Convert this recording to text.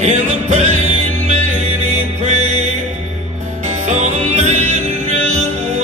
And the praying man, he prayed for the man.